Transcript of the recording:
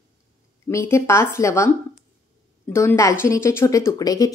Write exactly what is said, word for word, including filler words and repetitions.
मी इथे पाच लवंग, दोन दालचिनीचे छोटे तुकडे घेतले.